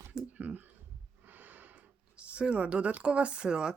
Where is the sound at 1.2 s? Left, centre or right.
Right.